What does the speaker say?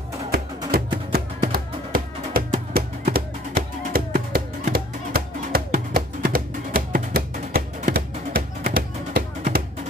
(no speech)